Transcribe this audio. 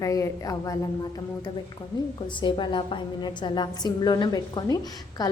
Fry అవ్వాలన్నమాట. మూత పెట్టుకొని కొద్దిసేపు అలా 5 మినిట్స్ అలా సిమ్లోనే పెట్టుకొని.